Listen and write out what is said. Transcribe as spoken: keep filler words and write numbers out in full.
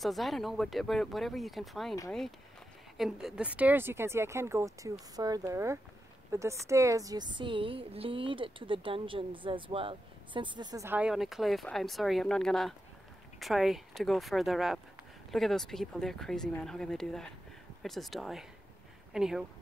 I don't know, what, whatever you can find, right? And the stairs you can see, I can't go too further, but the stairs you see lead to the dungeons as well. Since this is high on a cliff, I'm sorry, I'm not gonna try to go further up. Look at those people, they're crazy, man. How can they do that? I just die. Anywho.